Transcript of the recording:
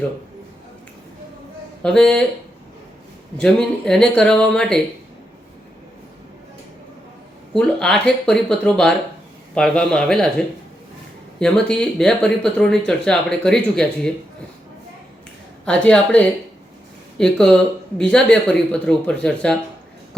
હવે જમીન એને કરાવવા માટે કુલ 8 એક પરિપત્રો બહાર પાડવામાં આવેલા છે. એમાંથી બે પરિપત્રોની ચર્ચા આપણે કરી ચૂક્યા છીએ. આજે આપણે એક બીજા બે પરિપત્રો ઉપર ચર્ચા.